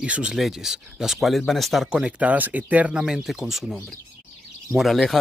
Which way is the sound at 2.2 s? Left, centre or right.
Right.